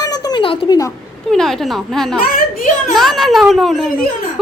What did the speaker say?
না, তুমি নাও, তুমি নাও, তুমি নাও, এটা নাও, না নাও। না, দিও না। না না, নাও নাও নাও নাও। দিও না।